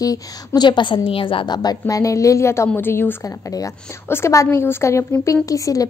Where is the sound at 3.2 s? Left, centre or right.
Left.